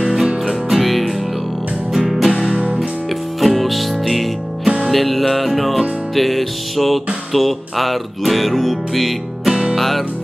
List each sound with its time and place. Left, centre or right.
0.0 s music: centre
3.3 s music: centre
4.9 s music: centre
9.5 s music: right
9.8 s music: centre